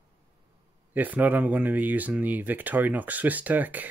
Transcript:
If not, I'm going to be using the Victorinox Swisstech.